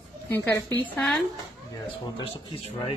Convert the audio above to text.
You cut a piece, hon? Yes, well, there's a piece right.